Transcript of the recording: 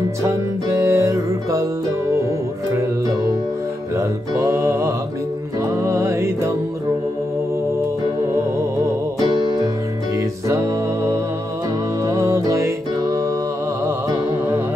Chan ber kalo hrelo Lalpa min ngai dam ro. I za ngai na.